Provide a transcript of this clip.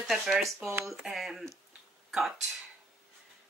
Peppers all cut.